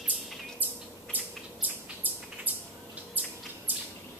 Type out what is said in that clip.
(no speech)